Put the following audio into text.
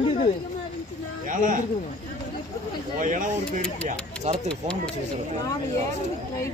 சரத்து phone பிடிச்சி சரத்து.